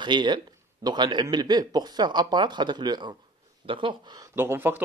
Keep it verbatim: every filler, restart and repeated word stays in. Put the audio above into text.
Réel. Donc غنعمل به pour faire apparaître هذاك le un, d'accord? Donc on.